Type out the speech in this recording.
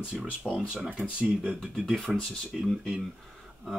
Response, and I can see the differences in